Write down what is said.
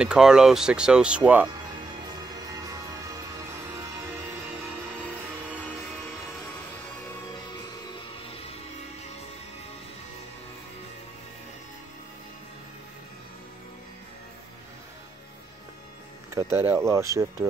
Carlo 6.0 swap. Cut that Outlaw shifter